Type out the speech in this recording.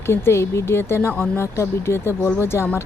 কিন্তু এই ভিডিওতে না, অন্য একটা ভিডিওতে বলবো যে আমার।